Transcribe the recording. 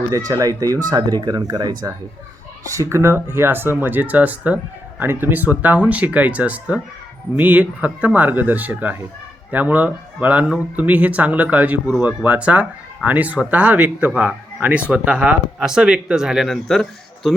उद्याच्याला इथं येऊन सादरीकरण करायचं आहे. शिकणं हे असं मजेचं असतं आणि तुम्ही स्वतःहून शिकायचं असतं. मी एक फक्त मार्गदर्शक आहे. त्यामुळं बाळांनो, तुम्ही हे चांगलं काळजीपूर्वक वाचा आणि स्वतः व्यक्त व्हा आणि स्वतः असं व्यक्त झाल्यानंतर तुम्ही.